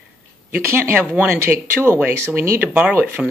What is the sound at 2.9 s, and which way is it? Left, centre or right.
Speech, right.